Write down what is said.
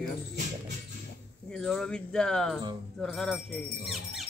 যে জড়বিদ্যা দরকার আছে।